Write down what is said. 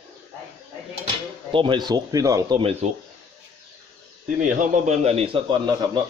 ต้มให้สุกพี่น้อง ต้มให้สุก ทีนี้เฮามาเบิ่งอันนี้ซะก่อนนะครับเนาะ